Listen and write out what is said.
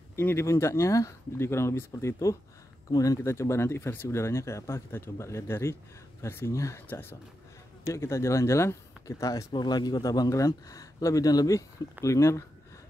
Ini di puncaknya, jadi kurang lebih seperti itu. Kemudian kita coba nanti versi udaranya kayak apa, kita coba lihat dari versinya Cak Son. Yuk kita jalan-jalan, kita explore lagi kota Bangkalan lebih dan lebih kuliner.